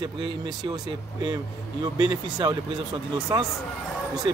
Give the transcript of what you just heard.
Mesye yo se yo benefisye sa yo rele prezonpsyon dinosans. Yo se.